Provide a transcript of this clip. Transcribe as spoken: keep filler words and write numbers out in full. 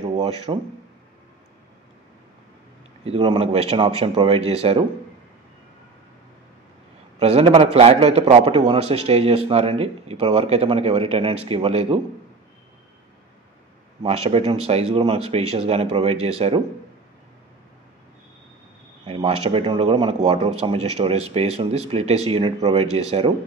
Washroom. ఇది కూడా మనకు western option provide చేశారు. ప్రజెంట్ మనకు ఫ్లాట్లో అయితే property owners stay చేస్తున్నారండి. ఇప్పటి వరకు అయితే మనకి ఎవరి టెనెంట్స్కి ఇవ్వలేదు. Master bedroom size కూడా మనకు స్పేషియస్గానే ప్రొవైడ్ చేశారు. అండ్ మాస్టర్ బెడ్రూమ్లో కూడా మనకు వార్డ్రోబ్ సంబంధించిన స్టోరేజ్ స్పేస్ ఉంది. Split AC unit provide చేశారు.